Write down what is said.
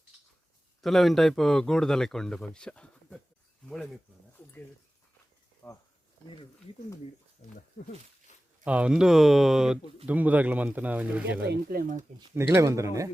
ತುಲವಿನ type ಗೂಡ್ದಲ್ಲೇ ಕೊಂಡು ಭವಿಷ್ಯ. ಒಂದು ದುಂಬುದಾಗ್ಲ ಮಂತನ ಒಂಜಿ ಉಗ್ಗೆಲ. ನಿಗಲೇ ಮಂತನೇ.